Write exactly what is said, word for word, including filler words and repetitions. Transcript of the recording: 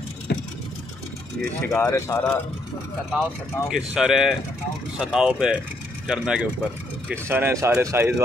ये शिकार है सारा सताओ सताओ किस्सर है सताओ पे चरना के ऊपर किस्सर है सारे साइज।